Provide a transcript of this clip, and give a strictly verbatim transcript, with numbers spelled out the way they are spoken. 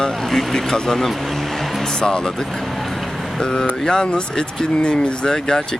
Büyük bir kazanım sağladık. Ee, yalnız etkinliğimizde gerçekten